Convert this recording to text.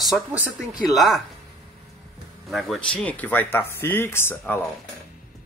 Só que você tem que ir lá na gotinha que vai estar fixa, olha lá, ó.